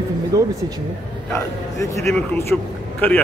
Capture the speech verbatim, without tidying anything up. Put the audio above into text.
Filmi doğru bir seçim mi? Ya Zeki Demirkubuz çok kariyer.